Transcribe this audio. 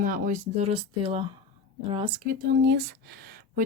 Ось доростила раз квітоніс.